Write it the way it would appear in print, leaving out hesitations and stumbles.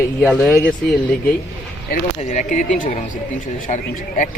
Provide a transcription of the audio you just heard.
ইয়া লয়ে গেছি এর লিগেই। এরকম সাইজের 1 কেজি 300 গ্রাম আছে, 300 350, 1।